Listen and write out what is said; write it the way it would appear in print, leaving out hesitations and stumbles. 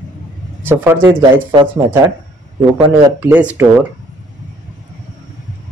So for this guys, first method, you open your Play Store.